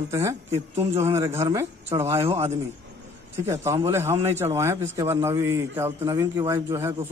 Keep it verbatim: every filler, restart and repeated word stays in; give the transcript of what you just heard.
बोलते हैं कि तुम जो है मेरे घर में चढ़वाए हो आदमी, ठीक है। तो हम बोले हम नहीं चढ़वाए हैं। फिर इसके बाद नवी क्या बोलते नवीन की वाइफ जो है।